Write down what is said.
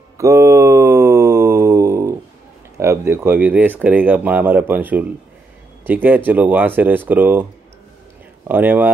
गो। अब देखो अभी रेस करेगा हमारा पंशुल। ठीक है, चलो वहाँ से रेस करो। और।